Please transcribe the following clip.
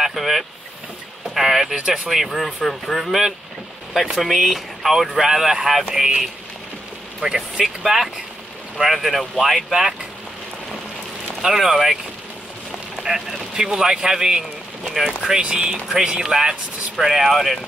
Back of it. There's definitely room for improvement. Like for me, I would rather have a thick back rather than a wide back. I don't know, like people like having, you know, crazy, crazy lats to spread out and